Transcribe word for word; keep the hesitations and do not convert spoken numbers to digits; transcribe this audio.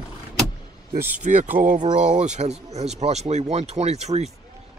This vehicle overall is, has, has approximately one twenty-three.